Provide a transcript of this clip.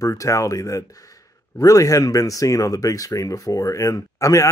brutality that really hadn't been seen on the big screen before. And I mean,